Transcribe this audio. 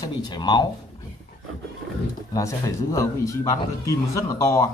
Sẽ bị chảy máu, là sẽ phải giữ ở vị trí bắn. Cái kim rất là to.